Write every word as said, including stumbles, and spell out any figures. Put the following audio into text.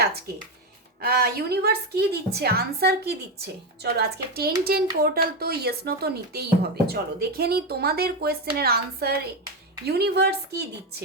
আজকে ইউনিভার্স কি দিচ্ছে, আনসার কি দিচ্ছে? চলো, আজকে ten ten portal তো ইয়েস নো তো নিতেই হবে। চলো দেখে নি তোমাদের কোয়েশ্চেনের আনসার ইউনিভার্স কি দিচ্ছে।